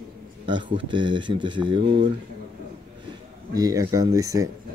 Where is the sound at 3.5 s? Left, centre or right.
Centre.